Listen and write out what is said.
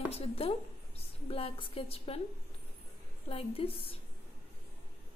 With the black sketch pen like this.